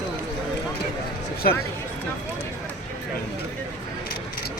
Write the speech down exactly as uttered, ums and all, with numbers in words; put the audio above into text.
Sir.